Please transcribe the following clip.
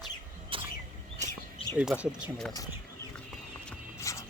এই পাশে তো শোনা যাচ্ছে।